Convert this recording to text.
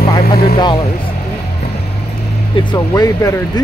$500. It's a way better deal.